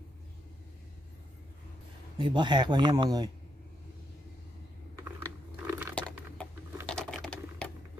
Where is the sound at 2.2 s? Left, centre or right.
Centre.